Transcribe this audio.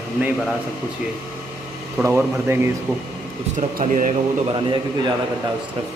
हमने ही भरा सब कुछ, ये थोड़ा और भर देंगे इसको, उस तरफ खाली रहेगा वो तो भरा नहीं जाएगा क्योंकि ज़्यादा गड्ढा है उस तरफ।